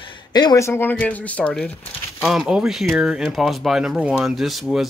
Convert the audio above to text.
Anyways, I'm going to get started. Over here in Impulse Buy number 1, this was